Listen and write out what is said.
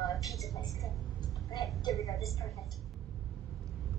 Pizza place. Okay, there we go. This is perfect.